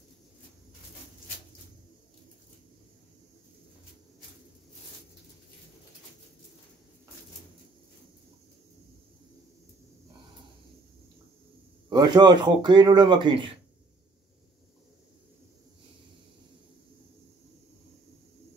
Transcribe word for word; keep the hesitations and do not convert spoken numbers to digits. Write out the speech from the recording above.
واش واش خوك كاين ولا ما كاينش؟